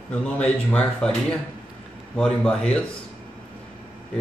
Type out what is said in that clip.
Meu nome é Edmar Faria, moro em Barretos.